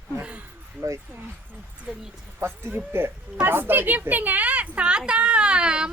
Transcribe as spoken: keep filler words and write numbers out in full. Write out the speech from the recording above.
First gift. First கிஃப்ட்டுங்க தாத்தா.